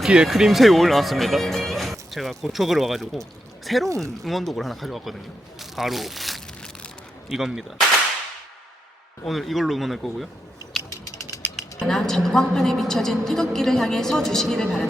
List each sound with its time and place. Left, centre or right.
0.0 s speech: centre
3.8 s speech: right
4.2 s a woman's voice: centre
9.2 s a woman's voice: centre
11.9 s a woman's voice: centre